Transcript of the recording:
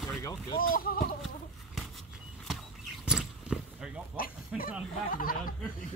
There you go. Good. Oh. There you go. Well, on the back of the head. There you go.